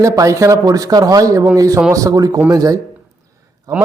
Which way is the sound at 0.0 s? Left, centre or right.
Right.